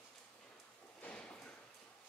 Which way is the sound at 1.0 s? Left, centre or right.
Left.